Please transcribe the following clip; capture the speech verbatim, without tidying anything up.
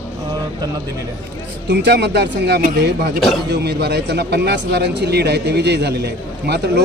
अ, त्यांना दिलेले आहे. तुमच्या मतदारसंघामध्ये भाजपचे जे उमेदवार आहेत त्यांना पन्नास हजारांची लीड आहे, ते विजयी झालेले आहेत. मात्र.